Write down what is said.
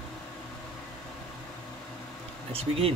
Let's begin.